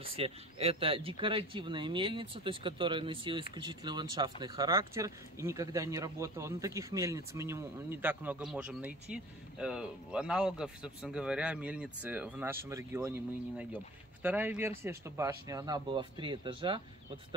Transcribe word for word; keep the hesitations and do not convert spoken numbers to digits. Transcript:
Это декоративная мельница, то есть которая носила исключительно ландшафтный характер и никогда не работала. Но таких мельниц мы не, не так много можем найти. Аналогов, собственно говоря, мельницы в нашем регионе мы не найдем. Вторая версия, что башня, она была в три этажа. Вот.